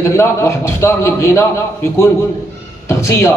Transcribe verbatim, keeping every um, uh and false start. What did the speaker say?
درنا واحد الدفتر اللي بغينا يكون تغطيه.